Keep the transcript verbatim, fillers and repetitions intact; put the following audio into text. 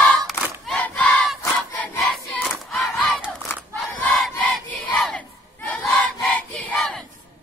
The gods of the nations are idols, but the Lord made the heavens. The Lord made the heavens.